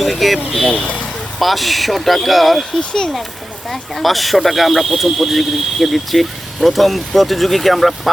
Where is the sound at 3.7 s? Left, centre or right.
Centre.